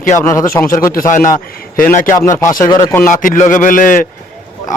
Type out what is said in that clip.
কি আপনার সাথে সংসার করতে চায় না, হে নাকি আপনার পাশের ঘরে কোন নাতির লগে বেলে।